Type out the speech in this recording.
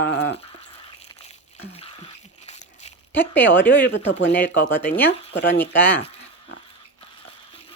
택배 월요일부터 보낼 거거든요. 그러니까.